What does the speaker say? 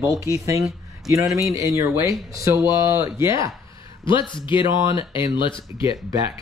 Bulky thing, you know what I mean, in your way. So yeah, let's get on and let's get back.